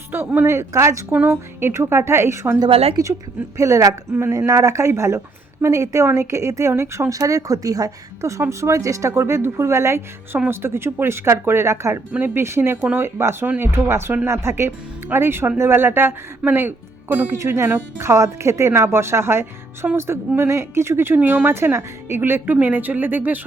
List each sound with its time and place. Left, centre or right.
0.1 s a woman's voice: right
1.1 s speech: right
3.0 s a woman's voice: right
12.1 s speech: right
17.3 s speech: right
21.2 s speech: right
21.4 s speech: right